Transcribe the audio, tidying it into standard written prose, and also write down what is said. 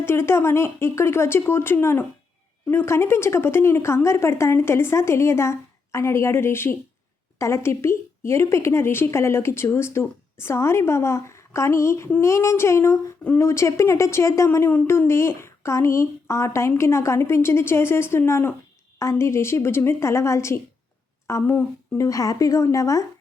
తిడతావని ఇక్కడికి వచ్చి కూర్చున్నాను. నువ్వు కనిపించకపోతే నేను కంగారు పడతానని తెలుసా తెలియదా అని అడిగాడు రిషి. తల తిప్పి ఎరుపెక్కిన రిషి కళ్ళలోకి చూస్తూ, సారీ బావా, కానీ నేనేం చేయను, నువ్వు చెప్పినట్టే చేద్దామని ఉంటుంది, కానీ ఆ టైంకి నాకు అనిపించింది చేసేస్తున్నాను అంది రిషి భుజం మీద తల వాల్చి. అమ్ము, నువ్వు హ్యాపీగా ఉన్నావా?